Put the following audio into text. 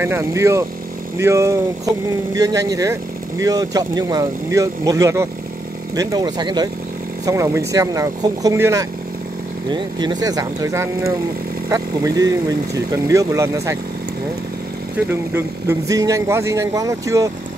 Là nia không nia nhanh như thế, nia chậm nhưng mà nia một lượt thôi, đến đâu là sạch đến đấy. Xong là mình xem là không nia lại. Đấy, thì nó sẽ giảm thời gian cắt của mình đi, mình chỉ cần nia một lần là sạch. Đấy. Chứ đừng di nhanh quá, di nhanh quá nó chưa.